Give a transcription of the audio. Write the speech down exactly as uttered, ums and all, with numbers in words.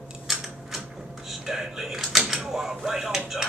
Stanley, you are right on time.